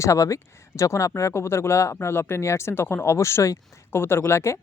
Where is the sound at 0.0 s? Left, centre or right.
Left.